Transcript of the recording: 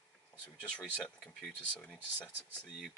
So we just reset the computer, so we need to set it to the